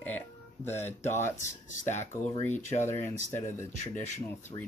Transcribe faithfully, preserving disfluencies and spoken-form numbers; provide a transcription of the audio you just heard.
The dots stack over each other instead of the traditional three.